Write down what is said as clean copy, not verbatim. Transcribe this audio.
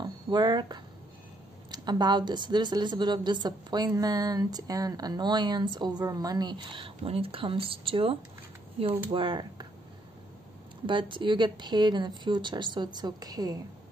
Work about this. There's a little bit of disappointment and annoyance over money when it comes to your work. But you get paid in the future, so it's okay.